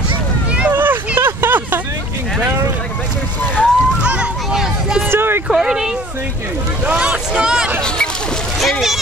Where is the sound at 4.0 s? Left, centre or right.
Centre.